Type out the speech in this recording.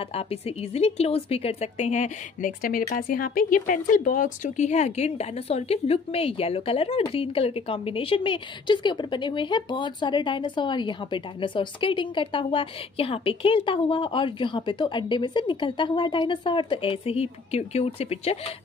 आप इसे easily close भी कर सकते हैं। नेक्स्ट है मेरे पास यहाँ पे ये पेंसिल बॉक्स, जो कि है अगेन डायनासोर के लुक में, येलो कलर और ग्रीन कलर के कॉम्बिनेशन में, जिसके ऊपर बने हुए हैं बहुत सारे डायनासोर। यहाँ पे डायनासोर स्केटिंग करता हुआ, यहाँ पे खेलता हुआ और यहाँ पे तो अंडे में से निकलता हुआ डायनासोर। तो ऐसे ही क्यूट से पिक्चर।